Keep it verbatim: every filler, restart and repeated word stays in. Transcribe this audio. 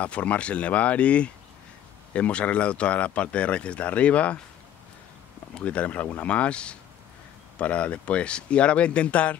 A formarse el nebari. Hemos arreglado toda la parte de raíces de arriba. Vamos, quitaremos alguna más para después. Y ahora voy a intentar.